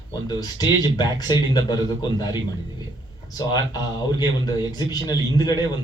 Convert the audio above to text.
ಒಂದು stage back ಸೈಡಿಂದ ಬರೋದಕ್ಕೆ ಒಂದು ದಾರಿ ಮಾಡಿದ್ದೀವಿ. ಸೊ ಅವ್ರಿಗೆ ಒಂದು ಎಕ್ಸಿಬಿಷನಲ್ಲಿ ಹಿಂದ್ಗಡೆ ಒಂದು.